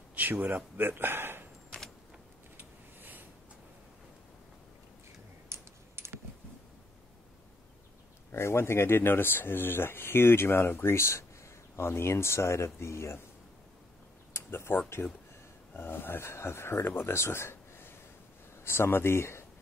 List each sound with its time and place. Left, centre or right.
0.1 s speech: right
2.5 s a sound: right
5.5 s typing: right
8.3 s speech: left
14.3 s tick-tock: left
15.0 s speech: left
15.7 s speech: left